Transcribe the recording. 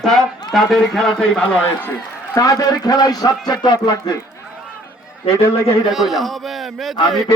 তাদের খেলাটাই ভালো হয়েছে, তাদের খেলাই সবচেয়ে টপ লাগছে। এটার লেগে এটা কইলাম আমি।